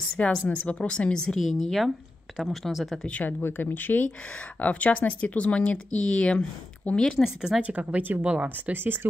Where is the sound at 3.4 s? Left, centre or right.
Left; by 7.1 s centre.